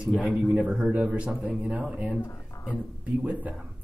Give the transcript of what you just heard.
1990 we never heard of or something, you know, and be with them.